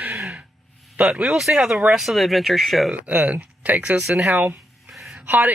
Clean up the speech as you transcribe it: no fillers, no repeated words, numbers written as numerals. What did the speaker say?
But we will see how the rest of the adventure show takes us and how hot it